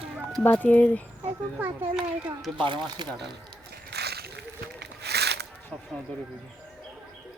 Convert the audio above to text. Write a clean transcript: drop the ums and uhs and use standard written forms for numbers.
বাতি। 12 মাসে কাঁঠাল সবসময় ধরে ফেলি।